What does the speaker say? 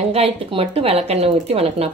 வெங்காயத்துக்கு மட்டும் விளக்கெண்ணெய் ஊற்றி வணக்கினா.